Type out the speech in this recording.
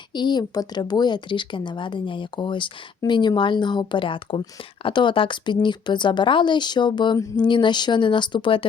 І потребує трішки наведення якогось мінімального порядку. А то отак з-під ніг забирали, щоб ні на що не наступити.